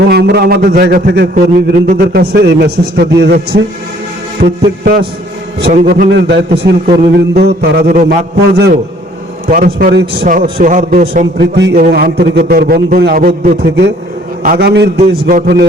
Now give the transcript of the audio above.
এবং আমরা আমাদের জায়গা থেকে কর্মীবৃন্দদের কাছে এই মেসেজটা দিয়ে যাচ্ছি, প্রত্যেকটা সংগঠনের দায়িত্বশীল কর্মীবৃন্দ তারা যেন মাঠ পর্যায়েও পারস্পরিক সৌহার্দ্য, সম্প্রীতি এবং আন্তরিকতার বন্ধনে আবদ্ধ থেকে আগামীর দেশ গঠনের।